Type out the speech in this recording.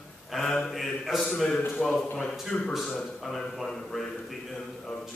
and an estimated 12.2% unemployment rate at the end of